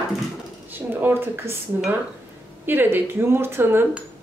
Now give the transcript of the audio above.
Şimdi orta kısmına bir adet yumurtanın